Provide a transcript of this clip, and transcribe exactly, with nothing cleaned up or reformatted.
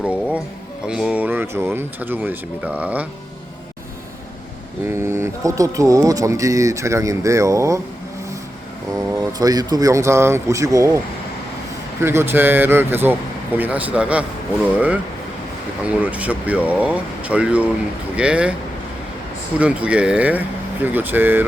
로 방문을 준 차주분이십니다. 음, 포토투 전기 차량인데요. 어, 저희 유튜브 영상 보시고 휠 교체를 계속 고민하시다가 오늘 방문을 주셨고요. 전륜 두 개, 후륜 두 개 휠 교체를.